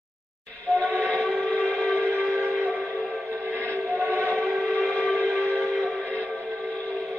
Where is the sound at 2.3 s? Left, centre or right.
Right.